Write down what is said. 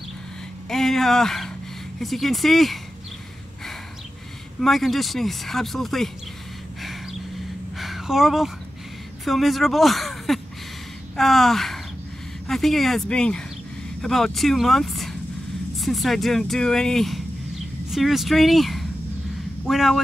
And as you can see, my conditioning is absolutely horrible. I feel miserable. I think it has been about 2 months since I didn't do any serious training. When I was